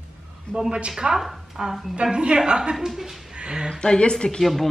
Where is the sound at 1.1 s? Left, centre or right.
Centre.